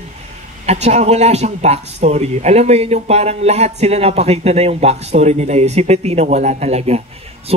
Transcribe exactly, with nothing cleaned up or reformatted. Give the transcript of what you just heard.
At saka wala siyang backstory. Alam mo yun, yung parang lahat sila napakita na yung backstory nila eh. Si Bettina wala talaga. So